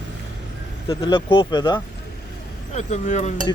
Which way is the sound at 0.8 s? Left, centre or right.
Centre.